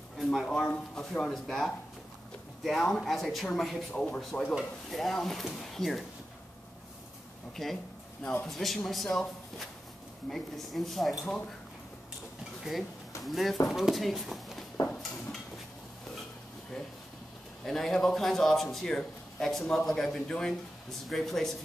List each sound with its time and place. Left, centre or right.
0.2 s a man's voice: centre
3.9 s speech: centre
4.6 s a man's voice: centre
7.6 s a man's voice: centre
8.5 s a man's voice: centre
13.2 s a man's voice: centre
14.8 s dishes: left
17.6 s a man's voice: centre